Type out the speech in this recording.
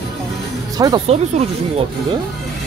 사이다 서비스로 주신 것 같은데?